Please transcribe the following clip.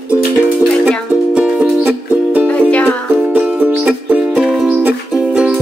うーちゃん。うーちゃん。